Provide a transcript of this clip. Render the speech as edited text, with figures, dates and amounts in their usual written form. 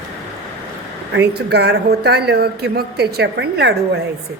आणि गार होत आलं की मग त्याचे आपण लाडू वळायचे.